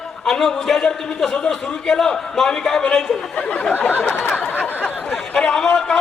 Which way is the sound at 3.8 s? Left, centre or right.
Left.